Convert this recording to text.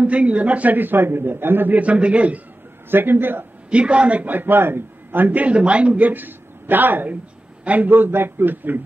Thing, you are not satisfied with that. I must get something else. Second thing, keep on acquiring until the mind gets tired and goes back to sleep.